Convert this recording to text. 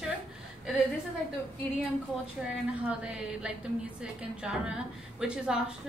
This is like the EDM culture and how they like the music and genre, which is also.